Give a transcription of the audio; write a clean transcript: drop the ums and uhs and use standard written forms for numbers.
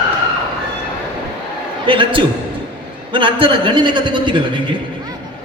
ಏ ಲಚ್ಚು, ನನ್ನ ಅಜ್ಜನ ಗಣ್ಣಿನ ಕತೆ ಗೊತ್ತಿಲ್ಲ ನಿಂಗೆ?